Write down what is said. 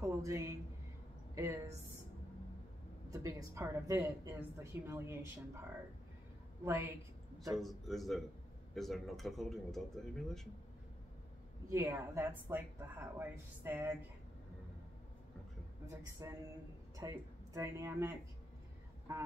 Cuckolding is the biggest part of it, is the humiliation part. Like, So is there no cuckolding without the humiliation? Yeah, that's like the hot wife stag Okay. vixen type dynamic.